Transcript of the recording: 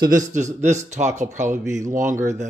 So this talk will probably be longer than